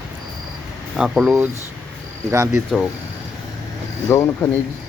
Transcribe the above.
अकलूज गांधी चौक, गौण खनिज.